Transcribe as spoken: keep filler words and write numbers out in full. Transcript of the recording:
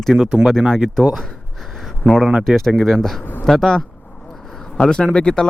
ತಿಂದು ತುಂಬ ದಿನ ಆಗಿತ್ತು. ನೋಡೋಣ ಟೇಸ್ಟ್ ಹೆಂಗಿದೆ ಅಂತ. ತಾತ, ಹಲಸಿನ ಹಣ್ಣು ಬೇಕಿತ್ತಲ್ಲ.